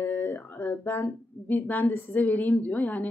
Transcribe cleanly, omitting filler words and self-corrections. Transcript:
Ben de size vereyim diyor. Yani.